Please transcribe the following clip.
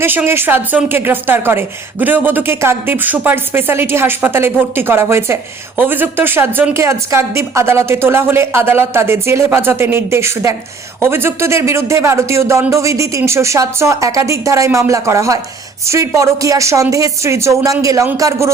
সঙ্গে 7 জনকে গ্রেফতার করে। গৃহবধূকে কাকদ্বীপ সুপার স্পেশালিটি হাসপাতালে ভর্তি করা হয়েছে। অভিযুক্ত 7 জনকে আজ কাকদ্বীপ আদালতে তোলা হলে আদালত তাদের জেল হেফাজতে নির্দেশ দেন। অভিযুক্তদের বিরুদ্ধে ভারতীয় দণ্ডবিধি 307 সহ একাধিক ধারায় মামলা করা হয়। স্ত্রীর পরকীয়ার সন্দেহে স্ত্রী যৌনাঙ্গে লঙ্কার গুঁড়ো।